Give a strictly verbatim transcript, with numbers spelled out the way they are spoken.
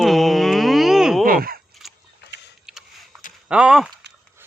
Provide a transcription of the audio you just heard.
เอา